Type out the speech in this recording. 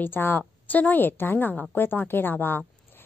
ကြောင့်ကျွန်တော်ရဲ့ဒိုင်းကောင်ကကွဲသွားခဲ့တာပါ။